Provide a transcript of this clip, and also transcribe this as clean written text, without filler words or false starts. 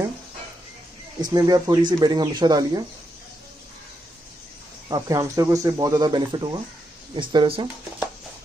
इसमें भी आप थोड़ी सी बेडिंग हमेशा डालिए, आपके हैमस्टर को इससे बहुत ज़्यादा बेनिफिट होगा इस तरह से।